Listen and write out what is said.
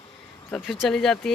तो फिर चली जाती है।